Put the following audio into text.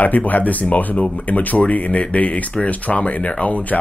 Of people have this emotional immaturity and they experience trauma in their own childhood.